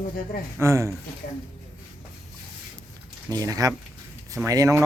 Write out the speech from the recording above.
เออ นี่นะครับ สมัยนี้น้องๆ